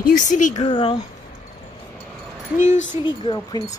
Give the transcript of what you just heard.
You silly girl. You silly girl, Prince.